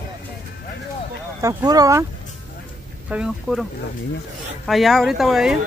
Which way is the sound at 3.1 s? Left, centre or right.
Centre.